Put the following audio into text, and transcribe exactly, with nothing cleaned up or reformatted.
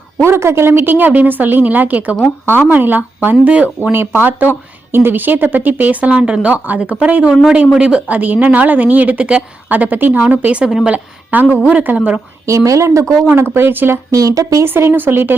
ஊருக்கு கிளம்பிட்டீங்க அப்படின்னு சொல்லி நிலா கேட்கவும், ஆமா நிலா, வந்து உன்னை பார்த்தோம், இந்த விஷயத்தை பத்தி பேசலான் இருந்தோம். அதுக்கப்புறம் இது உன்னுடைய முடிவு, அது என்னன்னாலும் அதை நீ எடுத்துக்க, அதை பத்தி நானும் பேச விரும்பல. நாங்க ஊருக்கு கிளம்புறோம். என் மேல இருந்த கோவம் உனக்கு போயிடுச்சுல, நீ என்கிட்ட பேசுறேன்னு சொல்லிட்டு.